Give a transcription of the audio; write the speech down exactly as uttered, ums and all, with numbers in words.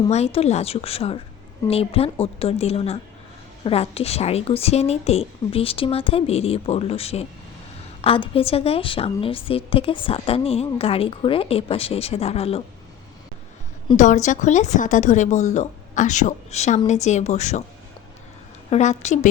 হিমায়িত লাজুক স্বর। নিভ্রান উত্তর দিল না। রাত্রি শাড়ি গুছিয়ে নিতেই বৃষ্টি মাথায় বেরিয়ে পড়ল সে। আধ ভেজা গায়ে সামনের সিট থেকে ছাতা নিয়ে গাড়ি ঘুরে এপাশে এসে দাঁড়ালো। দরজা খুলে ছাতা ধরে বলল, আসো, সামনে যেয়ে বসো। রাত্রি।